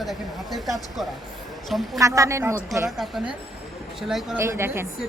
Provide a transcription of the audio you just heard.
দেখেন হাতের কাজ করা, সম্পূর্ণ কাতানের মধ্যে। কাতানের সেলাই করা। এই দেখেন।